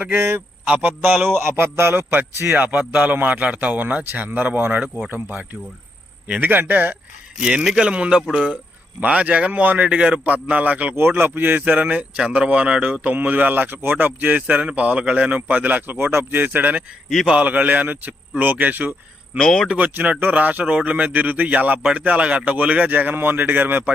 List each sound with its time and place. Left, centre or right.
0.0 s speech: right
0.7 s speech: right
1.3 s a man's voice: right
2.6 s a man's voice: right
7.4 s speech: centre
9.0 s a man's voice: right
9.9 s a man's voice: right
11.2 s a man's voice: right
19.4 s speech: centre
19.8 s speech: right